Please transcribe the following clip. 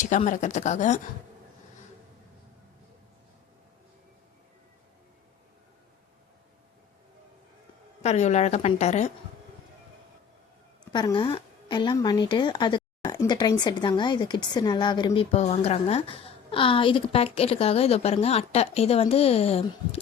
வச்சுக்காமல் இருக்கிறதுக்காக. பாருங்கள், இவ்வளோ அழகாக பண்ணிட்டாரு. பாருங்கள், எல்லாம் பண்ணிவிட்டு அது இந்த ட்ரெயின் செட் தாங்க. இது கிட்ஸு நல்லா விரும்பி இப்போ வாங்குறாங்க. இதுக்கு பேக்கெட்டுக்காக இதை பாருங்கள், அட்டை. இதை வந்து.